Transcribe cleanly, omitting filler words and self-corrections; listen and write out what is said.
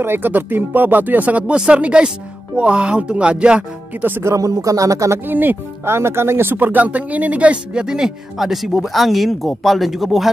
Mereka tertimpa batu yang sangat besar nih guys. Wah, untung aja kita segera menemukan anak-anak ini. Anak-anaknya super ganteng ini nih guys. Lihat ini, ada si Bobo Angin, Gopal dan juga Bobo.